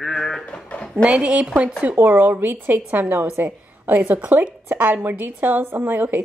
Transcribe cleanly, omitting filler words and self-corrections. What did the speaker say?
98.2 oral, retake time, no, say. Okay, so click to add more details. I'm like, okay,